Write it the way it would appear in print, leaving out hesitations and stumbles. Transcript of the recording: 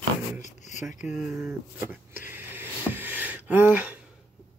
Just a second. Okay.